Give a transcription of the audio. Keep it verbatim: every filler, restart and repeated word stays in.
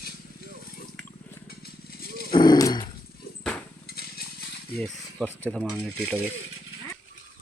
Yes, ഫസ്റ്റത്തെ മാങ്ങ കിട്ടിയിട്ടോ guys.